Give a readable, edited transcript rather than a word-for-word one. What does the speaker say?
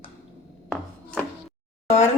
തോരൻ.